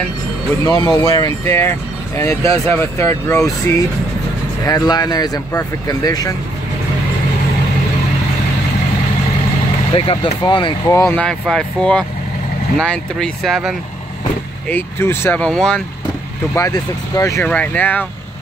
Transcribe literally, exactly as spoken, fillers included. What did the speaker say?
With normal wear and tear, and it does have a third row seat. The headliner is in perfect condition. Pick up the phone and call nine five four, nine three seven, eight two seven one to buy this Excursion right now.